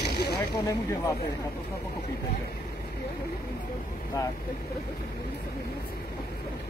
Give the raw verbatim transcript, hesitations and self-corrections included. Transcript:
To jako nemůže vás nechat, to snad pochopíte, že? Jo, rozumím tomu. Tak. Tak proto se bojím se.